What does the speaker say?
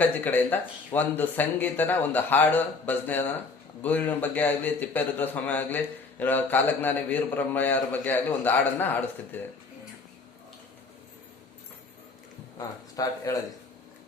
ಅಜ್ಜಿ ಕಡೆಯಿಂದ ಒಂದು ಸಂಗೀತನ, ಒಂದು ಹಾಡು, ಭಜನೆನ, ಗುರುವಿನ ಬಗ್ಗೆ ಆಗಲಿ, ತಿಪ್ಪೇರುದ್ರ ಸ್ವಾಮಿ ಆಗಲಿ, ಕಾಲಜ್ಞಾನಿ ವೀರಬ್ರಹ್ಮಯ್ಯರ ಬಗ್ಗೆ ಆಗಲಿ ಒಂದು ಹಾಡನ್ನ ಹಾಡಿಸ್ತಿದ್ದೇನೆ. ಹಾ, ಸ್ಟಾರ್ಟ್ ಹೇಳಜ್ಜಿ.